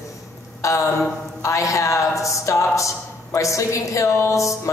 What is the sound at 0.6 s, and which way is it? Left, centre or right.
A woman's voice, left.